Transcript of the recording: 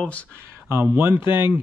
One thing